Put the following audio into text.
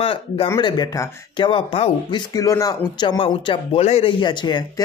ગામડે બેઠા કેવા ભાવ 20 કિલોના ઊંચામાં ઊંચા બોલાઈ રહ્યા છે.